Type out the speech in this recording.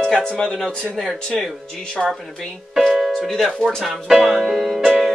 It's got some other notes in there too, G sharp and a B. So we do that 4 times. 1, 2,